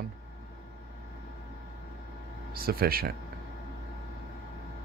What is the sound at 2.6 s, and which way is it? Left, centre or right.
Speech, right.